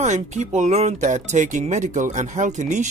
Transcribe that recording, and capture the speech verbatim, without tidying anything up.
Time people learned that taking medical and health initiatives.